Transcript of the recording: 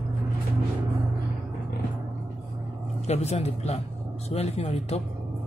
Represent the plan. So when looking at the top.